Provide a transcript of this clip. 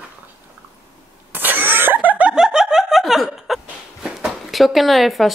Klockan är ungefär.